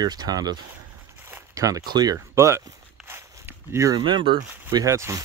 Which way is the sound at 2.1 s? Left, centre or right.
Right.